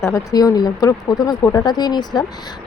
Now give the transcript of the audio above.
তারপর ধুয়েও নিলাম। পুরো প্রথমে গোটাটা ধুয়ে নিয়েছিলাম।